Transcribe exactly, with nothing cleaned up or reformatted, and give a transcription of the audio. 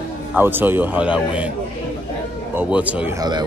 I will tell you how that went, or will tell you how that went.